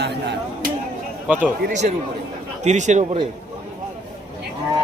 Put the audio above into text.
কত? 30-এর উপরে। 30-এর উপরে।